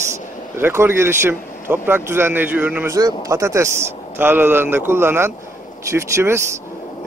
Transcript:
Rekor gelişim toprak düzenleyici ürünümüzü patates tarlalarında kullanan çiftçimiz.